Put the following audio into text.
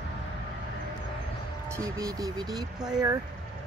TV DVD player.